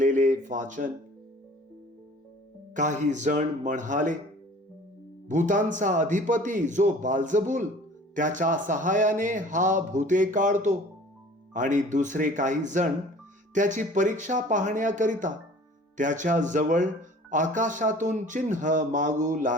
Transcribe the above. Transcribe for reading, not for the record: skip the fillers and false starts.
वाचन. काही जण म्हणाले, भूतांचा अधिपती जो बालजबूल, त्याच्या सहाय्याने हा भूते काढतो. आणि दुसरे काही जण त्याची परीक्षा पाहण्याकरिता त्याच्या जवळ आकाशातून चिन्ह मागू.